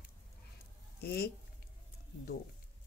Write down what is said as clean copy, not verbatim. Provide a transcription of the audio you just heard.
1 2।